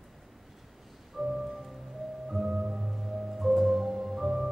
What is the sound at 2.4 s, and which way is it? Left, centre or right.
Organ, right.